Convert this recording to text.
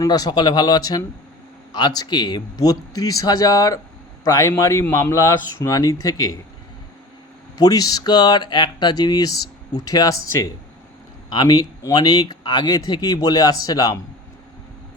আপনারা সকলে ভালো আছেন। আজকে 32,000 প্রাইমারি মামলার শুনানি থেকে পরিষ্কার একটা জিনিস উঠে আসছে। আমি অনেক আগে থেকেই বলে আসছিলাম।